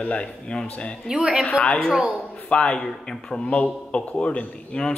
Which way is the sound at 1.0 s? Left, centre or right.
Centre.